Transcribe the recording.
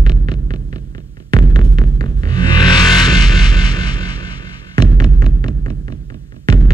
(no speech)